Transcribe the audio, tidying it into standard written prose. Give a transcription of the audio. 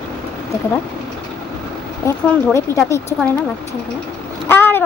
দেখো এবার এখন ধরে পিটাতে ইচ্ছে করে না, লাগছে না কেন? আরে।